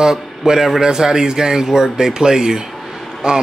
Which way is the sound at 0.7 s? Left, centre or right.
Right.